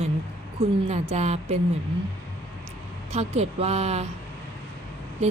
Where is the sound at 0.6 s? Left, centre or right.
Right.